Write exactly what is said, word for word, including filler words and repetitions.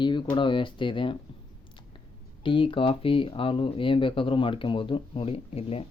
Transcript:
TV ಕೂಡ ವ್ಯವಸ್ಥೆ ಇದೆ. ಟೀ, ಕಾಫಿ, ಹಾಲು ಏನು ಬೇಕಾದರೂ ಮಾಡ್ಕೊಬೋದು ನೋಡಿ ಇಲ್ಲಿ.